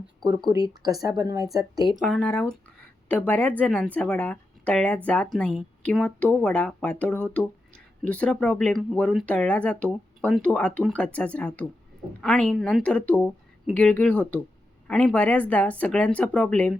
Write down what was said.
कुरकुरीत कसा बनवायचा ते पाहणार आहोत. तर बऱ्याच जणांचा वडा तळल्या जात नाही किंवा तो वडा पातळ होतो. दुसरा प्रॉब्लेम, वरून तळला जातो पण तो आतून कच्चाच राहतो आणि नंतर तो गिळगिळ होतो. आणि बऱ्याचदा सगळ्यांचा प्रॉब्लेम.